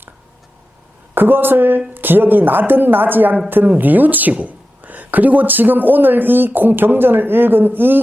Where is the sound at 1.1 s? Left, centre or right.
Right.